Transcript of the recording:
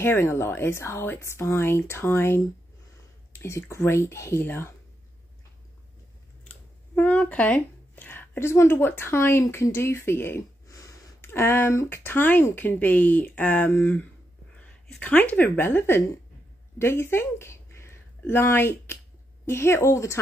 Hearing a lot is, oh, it's fine, time is a great healer. Okay. I just wonder what time can do for you. Time can be, it's kind of irrelevant, don't you think? Like, you hear all the time.